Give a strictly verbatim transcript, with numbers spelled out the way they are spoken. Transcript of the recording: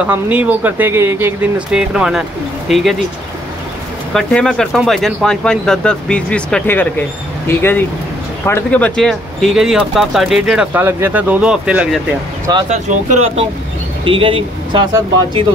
हम नहीं वो करते कि एक एक दिन स्टे करवाना है, ठीक है जी। इकट्ठे मैं करता हूँ भाईजान, पाँच पाँच दस दस बीस बीस इकट्ठे करके, ठीक है जी। फड़त के बच्चे हैं, ठीक है जी। हफ्ता हफ्ता डेढ़ डेढ़ हफ्ता लग जाता है, दो दो हफ्ते लग जाते हैं। साथ साथ शौक करवाता हूँ, ठीक है जी, साथ साथ बातचीत।